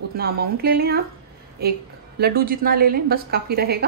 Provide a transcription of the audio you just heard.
उतना अमाउंट ले लें आप, एक लड्डू जितना ले लें बस काफ़ी रहेगा।